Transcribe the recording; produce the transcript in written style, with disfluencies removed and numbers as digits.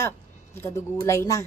Kadugulay na.